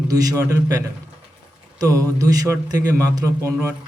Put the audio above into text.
200 ওয়াটের প্যানেল। তো 200 ওয়াট থেকে মাত্র 15 ওয়াট।